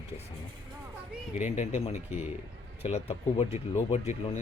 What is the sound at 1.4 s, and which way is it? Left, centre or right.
Speech, left.